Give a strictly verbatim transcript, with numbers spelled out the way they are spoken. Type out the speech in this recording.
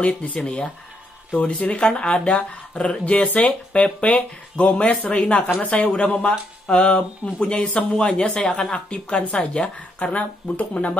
Di sini ya. Tuh di sini kan ada J C, P P, Gomez, Reina. Karena saya udah mema-, e, mempunyai semuanya, saya akan aktifkan saja karena untuk menambah.